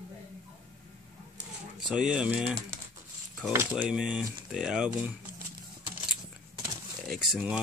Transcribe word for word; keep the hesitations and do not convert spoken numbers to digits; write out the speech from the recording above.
So yeah, man. Coldplay, man. The album, X and Y.